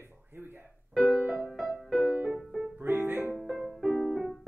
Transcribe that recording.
Here we go. Breathing.